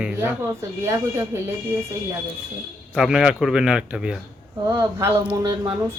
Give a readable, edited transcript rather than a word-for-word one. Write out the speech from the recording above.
বিয়া করছে, বিয়া করে ফেলে দিয়ে চইলা গেছে। তো আপনি আর করবেন না একটা বিয়া? ও ভালো মনের মানুষ।